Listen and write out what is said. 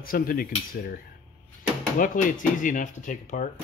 That's something to consider. Luckily, it's easy enough to take apart.